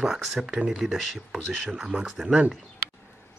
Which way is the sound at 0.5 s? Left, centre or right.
Right.